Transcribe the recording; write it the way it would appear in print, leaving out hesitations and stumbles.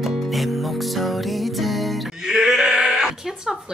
내 목소리 들어. I can't stop.